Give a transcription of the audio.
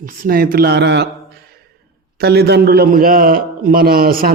స్నేహితులారా, తల్లిదండ్రులముగా మన